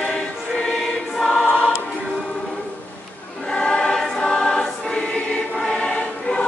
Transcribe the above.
Dreams of you. Let us weep when